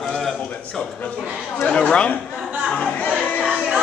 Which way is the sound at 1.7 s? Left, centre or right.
Centre.